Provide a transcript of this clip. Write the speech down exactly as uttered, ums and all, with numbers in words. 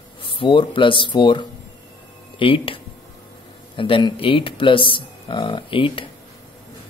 four plus four, eight, and then eight plus, uh, eight.